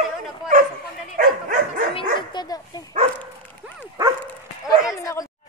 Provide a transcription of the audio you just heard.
Tumindog ka da.